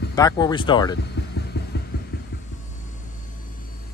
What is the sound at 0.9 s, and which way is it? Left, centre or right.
Hum, left.